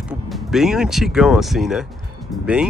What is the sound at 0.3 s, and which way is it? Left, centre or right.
Speech, centre.